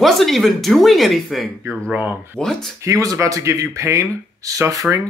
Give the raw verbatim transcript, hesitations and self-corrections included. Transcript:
Wasn't even doing anything. You're wrong. What? He was about to give you pain, suffering,